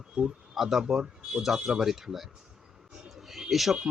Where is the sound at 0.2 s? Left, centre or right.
Right.